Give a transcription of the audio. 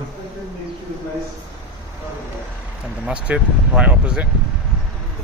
And the masjid right opposite.